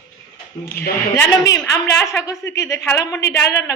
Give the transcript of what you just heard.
জানো মিম, আমরা আশা করছি কি যে খালামণি ডাল রান্না।